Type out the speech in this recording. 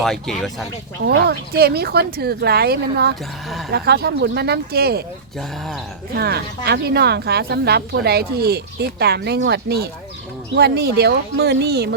อยเก๋ว่าซั่น โอ้เจมีคนถือกหลายแม่นบ่ จ้า แล้วเขาทำบุญมานำเจ จ้า ค่ะเอาพี่น้องค่ะสำหรับผู้ใดที่ติดตามในงวดนี้ งวดนี้เดี๋ยวมื้อนี้